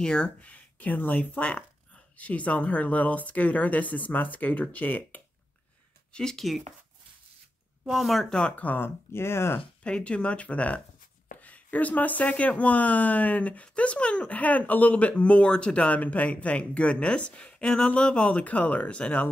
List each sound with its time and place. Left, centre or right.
0.0 s speech: centre
6.1 s speech: centre
7.9 s speech: centre
8.3 s speech: centre
8.5 s speech: left
8.8 s speech: left
9.6 s speech: left
18.4 s speech: left